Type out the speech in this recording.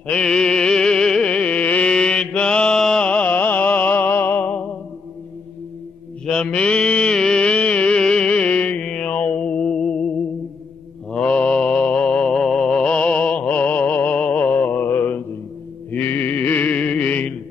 حدا جميع هذه.